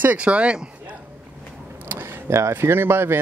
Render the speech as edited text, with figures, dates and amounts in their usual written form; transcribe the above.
Six, right? Yeah. Yeah, if you're gonna buy a van,